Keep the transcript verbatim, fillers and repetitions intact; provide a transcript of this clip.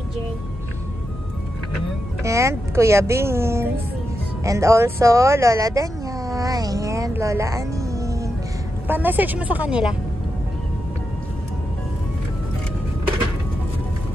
J. And Kuya Beans. And also, Lola Danya and Lola Aning. Pa-message mo sa kanila.